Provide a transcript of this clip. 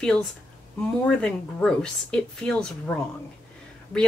Feels more than gross, it feels wrong.